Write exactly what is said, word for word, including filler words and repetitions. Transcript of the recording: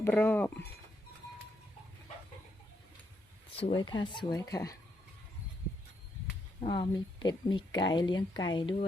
รอบ สวยค่ะ สวยค่ะ อ๋อมีเป็ด มีไก่เลี้ยงไก่ด้วย